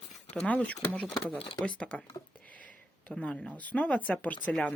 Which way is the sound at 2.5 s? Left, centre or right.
Centre.